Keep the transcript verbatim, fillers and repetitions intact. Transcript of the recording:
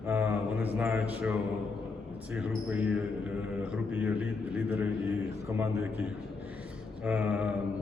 А, Вони знають, що в цій групі є, е, групі є лі- лідери і команди, які е,